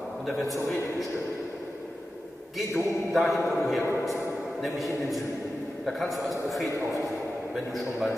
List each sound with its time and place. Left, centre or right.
0.3 s a man's voice: centre
2.5 s a man's voice: centre